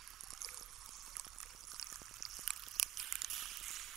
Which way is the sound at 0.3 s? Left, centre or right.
Right.